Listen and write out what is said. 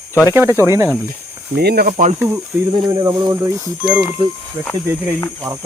ചൊരക്ക മറ്റേ ചൊറിയുന്ന കണ്ടില്ലേ? മീനിനൊക്കെ പൾസ് തീരുന്നതിന് മുന്നേ നമ്മൾ കൊണ്ടുപോയി CPR കൊടുത്ത് വെട്ടി തേച്ച് കഴുകി വറക്കും.